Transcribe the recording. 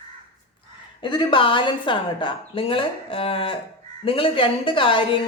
ഇതൊരു ബാലൻസ് ആണ് കേട്ടോ. നിങ്ങൾ രണ്ട് കാര്യങ്ങൾ.